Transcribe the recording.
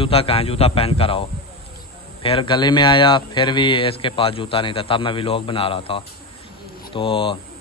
जूता कहाँ है, जूता पहन कर आओ। फिर गली में आया, फिर भी इसके पास जूता नहीं था। तब मैं व्लॉग बना रहा था। तो।